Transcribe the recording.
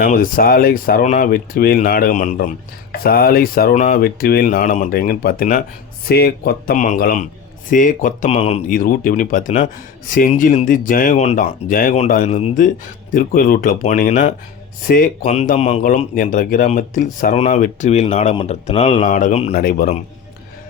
நமது சாலை சரவணா வெற்றிவேல் நாடக மன்றம். சாலை சரவணா வெற்றிவேல் நாடக மன்றம் எங்கன்னு பார்த்தீங்கன்னா சே கொத்தமங்கலம். சே கொத்தமங்கலம். இது ரூட் எப்படின்னு பார்த்தீங்கன்னா செஞ்சிலேருந்து ஜெயங்கொண்டானிலிருந்து திருக்கோயில் ரூட்டில் போனீங்கன்னா சே கொந்தமங்கலம் என்ற கிராமத்தில் சரவணா வெற்றிவேல் நாடக மன்றத்தினால் நாடகம் நடைபெறும்.